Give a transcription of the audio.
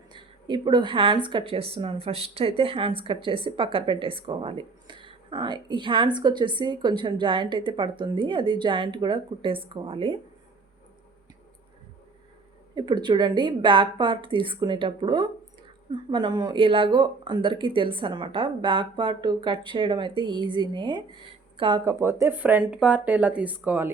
ఇప్పుడు hands cut చేస్తున్నాను. First అయితే హ్యాండ్స్ కట్ చేసి పక్కన పెట్టేసుకోవాలి. ఈ హ్యాండ్స్కి వచ్చేసి కొంచెం జాయింట్ అయితే పడుతుంది, అది జాయింట్ కూడా కుట్టేసుకోవాలి. ఇప్పుడు చూడండి, బ్యాక్ పార్ట్ తీసుకునేటప్పుడు మనము ఎలాగో అందరికీ తెలుసు అనమాట. Back part cut చేయడం అయితే ఈజీనే, కాకపోతే ఫ్రంట్ పార్ట్ ఎలా తీసుకోవాలి.